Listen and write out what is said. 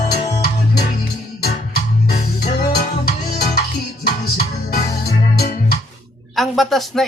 Ang batas na